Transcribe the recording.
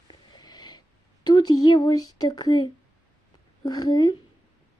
Тут є ось такі гри.